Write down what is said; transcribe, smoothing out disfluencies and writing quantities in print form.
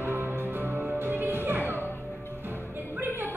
Privilegiado. El premio.